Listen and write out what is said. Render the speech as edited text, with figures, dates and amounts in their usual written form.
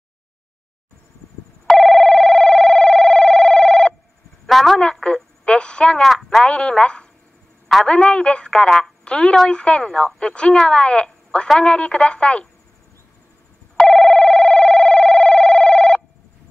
まもなく列車が参ります。危ないですから黄色い線の内側へお下がりください。